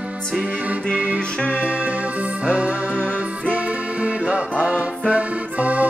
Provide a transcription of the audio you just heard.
Ziehen die Schiffe vieler Hafen vor.